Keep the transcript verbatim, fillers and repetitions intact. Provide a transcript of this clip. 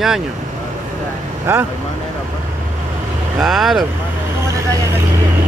Ñaño. ¿Ah? Claro. ¿Cómo te está yendo aquí?